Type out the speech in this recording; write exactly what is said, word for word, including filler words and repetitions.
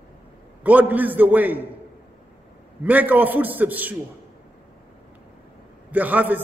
God leads the way. Make our footsteps sure. The harvest.